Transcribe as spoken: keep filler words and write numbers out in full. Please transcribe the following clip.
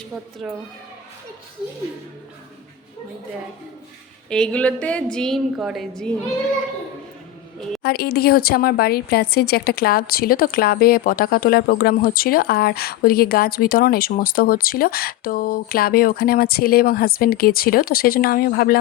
পত্র দেখ, এইগুলোতে জিম করে, জিম। আর এইদিকে হচ্ছে আমার বাড়ির পাশে যে একটা ক্লাব ছিল, তো ক্লাবে পতাকা তোলার প্রোগ্রাম হচ্ছিল, আর ওদিকে গাছ বিতরণ এই সমস্ত হচ্ছিল। তো ক্লাবে ওখানে আমার ছেলে এবং হাজব্যান্ড গিয়েছিল, তো সেই জন্য আমিও ভাবলাম।